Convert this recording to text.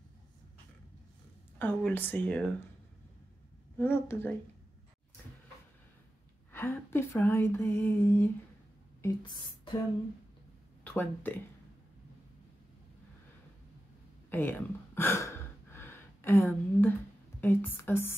I will see you another day. Happy Friday! It's 10:20 a.m. and it's a